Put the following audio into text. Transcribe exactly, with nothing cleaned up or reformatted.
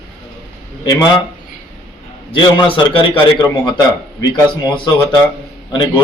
એમાં જે હમણાં સરકારી કાર્યક્રમો હતા, વિકાસ મહોત્સવ હતા અને.